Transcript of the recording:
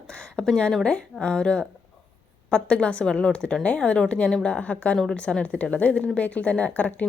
അപ്പോൾ ഞാനിവിടെ ഒരു 10 ഗ്ലാസ് വെള്ളം എടുത്തിട്ടുണ്ട്. അതിലോട്ട് ഞാനിവിടെ ഹക്ക നൂഡിൽസാണ് എടുത്തിട്ടുള്ളത്. ഇതിന് ബേക്കിൽ തന്നെ കറക്റ്റ്.